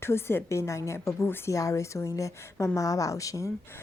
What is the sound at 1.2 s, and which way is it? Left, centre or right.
Speech, left.